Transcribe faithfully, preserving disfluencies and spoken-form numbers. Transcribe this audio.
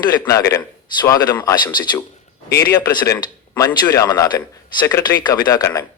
രത്നാകരൻ സ്വാഗതം ആശംസിച്ചു. Area president Manju Ramanathan, secretary കവിതാ കണ്ണൻ.